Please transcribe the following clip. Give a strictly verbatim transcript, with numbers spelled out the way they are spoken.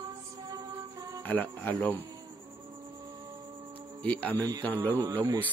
à l'homme. Et en même temps, l'homme aussi.